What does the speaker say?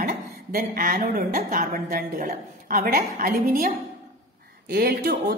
Then anode ഉണ്ട്, carbon ദണ്ഡുകൾ. അവിടെ aluminium Al2O.